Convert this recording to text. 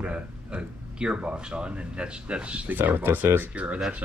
A gearbox on, and that's the gearbox right here. Or that's